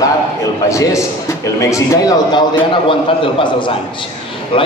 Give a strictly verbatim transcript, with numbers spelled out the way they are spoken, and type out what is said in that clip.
El pagès, el mexicà i l'alcalde han aguantat el pas dels anys.